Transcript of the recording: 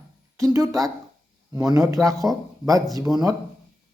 কিন্তু তাক মনত ৰাখক বা জীৱনত।